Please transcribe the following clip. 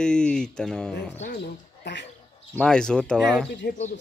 Eita, não. Tá, não. Tá. Mais outra lá.